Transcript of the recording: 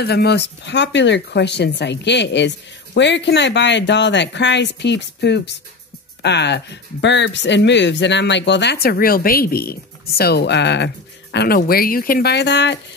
The most popular questions I get is, where can I buy a doll that cries, peeps, poops, burps, and moves? And I'm like, well, that's a real baby. So I don't know where you can buy that.